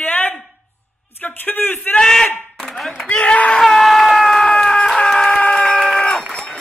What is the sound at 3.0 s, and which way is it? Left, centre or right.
Speech, left.